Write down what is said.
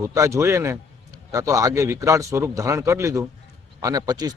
જોતા જોઈએ ને ત્યાં તો આગે વિકરાળ સ્વરૂપ ધારણ કરી લીધું અને 25.